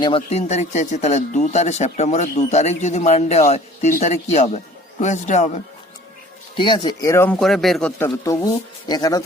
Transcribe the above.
আমার 3 তারিখ চাইছে, তাহলে 2 তারিখ, সেপ্টেম্বরের 2 তারিখ যদি মানডে হয়, 3 তারিখ কি হবে? টুয়েসডে হবে। ঠিক আছে, এরকম করে বের করতে হবে। তবু এখানে।